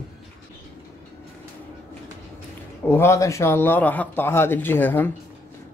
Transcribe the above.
وهذا ان شاء الله راح اقطع هذه الجهة هم.